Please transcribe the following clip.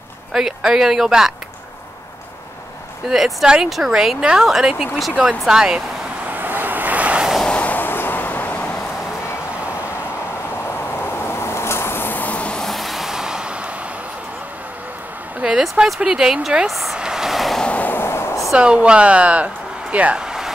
Are you going to go back? It's starting to rain now, and I think we should go inside. Okay, this part's pretty dangerous.